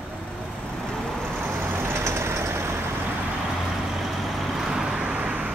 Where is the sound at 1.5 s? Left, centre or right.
Right.